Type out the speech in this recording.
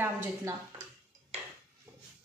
ग्राम जितना।